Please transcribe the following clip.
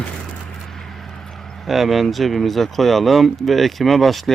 Hemen cebimize koyalım ve ekime başlayalım.